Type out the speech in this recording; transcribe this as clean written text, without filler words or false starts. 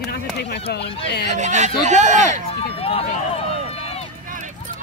Can also take my phone and use it Go get it! because it's not.